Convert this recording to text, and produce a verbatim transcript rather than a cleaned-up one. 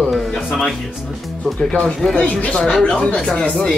Il ressemble à Chris, hein. Sauf que quand je mets la Oui, il ma blonde Schneider Team parce que Canada,